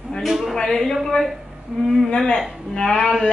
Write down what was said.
ยกลงไปเลยยกลงไปนั่นแหละนั่นแหละ